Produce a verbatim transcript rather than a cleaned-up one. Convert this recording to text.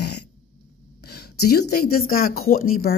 Do you think this guy, Courtney Burke,